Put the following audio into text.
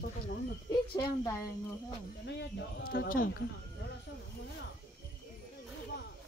Ít xem đài ngồi không? Tôi chẳng có.